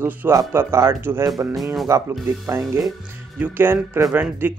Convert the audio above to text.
दोस्तों आपका कार्ड जो है बंद नहीं होगा, आप लोग देख पाएंगे। You can prevent the